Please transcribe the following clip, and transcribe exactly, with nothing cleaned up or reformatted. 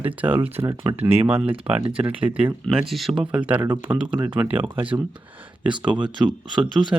పాటించాల్సినటువంటి నియమాలను పాటించినట్లయితే మంచి శుభ ఫలితాలను పొందుకునేటువంటి అవకాశం చేసుకోవచ్చు. సో చూసారు.